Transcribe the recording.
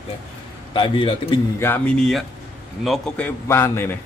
Đấy. Tại vì là cái bình ga mini á, nó có cái van này này.